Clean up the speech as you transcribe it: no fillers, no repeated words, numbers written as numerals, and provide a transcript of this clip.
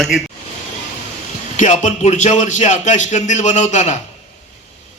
सांगितलं की आपण पुढच्या वर्षी आकाश कंदील बनवताना.